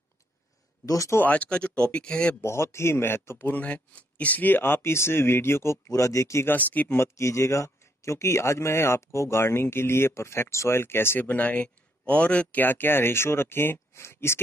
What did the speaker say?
दोस्तों, आज का जो टॉपिक है बहुत ही महत्वपूर्ण है, इसलिए आप इस वीडियो को पूरा देखिएगा, स्किप मत कीजिएगा, क्योंकि आज मैं आपको गार्डनिंग के लिए परफेक्ट सॉइल कैसे बनाएं और क्या क्या रेशो रखें, इसके